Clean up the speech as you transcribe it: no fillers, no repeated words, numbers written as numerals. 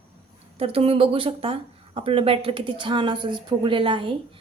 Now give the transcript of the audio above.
तर तुम्ही बघू शकता आपलं बॅटर किती छान असं फुगलेलं आहे.